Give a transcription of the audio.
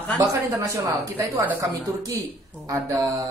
Bahkan internasional. Kita itu ada kami Turki, ada.